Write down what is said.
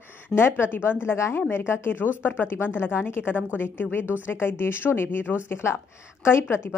नए प्रतिबंध लगाए हैं। अमेरिका के रूस पर प्रतिबंध लगाने के कदम को देखते हुए दूसरे कई देशों ने भी रूस के खिलाफ कई प्रतिबंध।